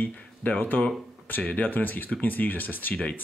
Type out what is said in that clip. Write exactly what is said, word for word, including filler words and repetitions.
Jde o to při diatonických stupnicích, že se střídají.